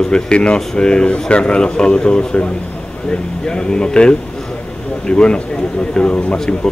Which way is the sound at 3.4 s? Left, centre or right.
Centre.